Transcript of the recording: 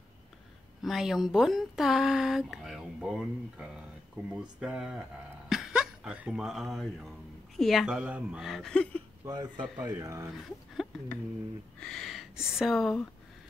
Mayong buntag. Mayong buntag. Kumusta? Ako maayong. Yeah. Salamat. Sapayan. So,